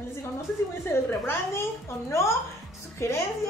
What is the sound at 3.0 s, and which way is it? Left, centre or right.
Speech, left.